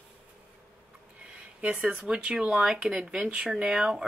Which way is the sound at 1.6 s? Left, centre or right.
Centre.